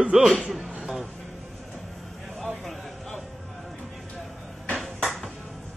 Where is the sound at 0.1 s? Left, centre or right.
Centre.